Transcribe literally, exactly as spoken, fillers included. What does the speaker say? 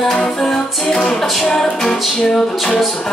I felt it. I try to be chill, but just.